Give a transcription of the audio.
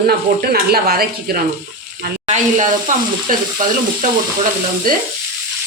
ஒன்றா போட்டு நல்லா வதக்கிக்கிறணும். நல்லா காய் இல்லாதப்ப முட்டை இதுக்கு பதில் முட்டை போட்டு கூட அதில் வந்து.